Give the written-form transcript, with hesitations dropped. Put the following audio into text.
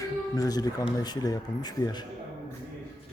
Müzecilik anlayışıyla yapılmış bir yer.